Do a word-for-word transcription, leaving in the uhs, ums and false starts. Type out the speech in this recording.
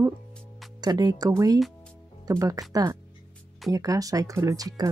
Kadai kawei kabakta ya ka psychological.